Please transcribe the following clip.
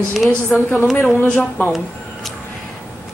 Dizendo que é o número 1 no Japão.